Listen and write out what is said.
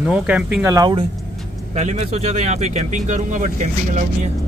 No camping allowed है। पहले मैं सोचा था यहाँ पे कैंपिंग करूँगा, but camping allowed नहीं है।